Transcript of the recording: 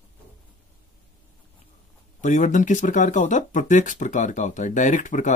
परिवर्धन किस प्रकार का होता है? प्रत्यक्ष प्रकार का होता है, डायरेक्ट प्रकार।